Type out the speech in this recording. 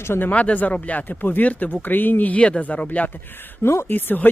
Що нема де заробляти. Повірте, в Україні є де заробляти. Ну і сьогодні.